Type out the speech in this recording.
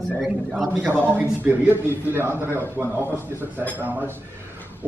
Gezeichnet. Er hat mich aber auch inspiriert, wie viele andere Autoren auch aus dieser Zeit damals.